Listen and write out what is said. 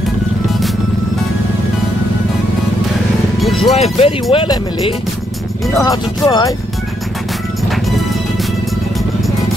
You drive very well, Emily. You know how to drive.